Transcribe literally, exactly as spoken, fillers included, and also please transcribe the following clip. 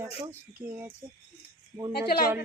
দেখো শুকিয়ে গেছে বন্যার জল।